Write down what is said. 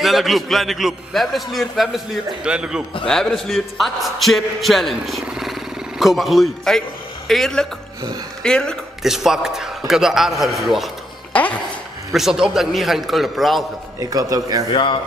Kleine gloep, kleine gloep. We hebben een sliert, we hebben een sliert. Kleine gloep. We hebben een sliert. Hot Chip Challenge. Complete. Hey, eerlijk, eerlijk, het is fucked. Ik had dat erger verwacht. Echt? Er stond op dat ik niet ging kunnen praten. Ik had ook erg. Ja.